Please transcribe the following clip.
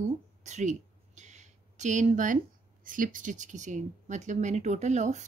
3, chain 1 slip stitch की chain, मतलब मैंने टोटल ऑफ।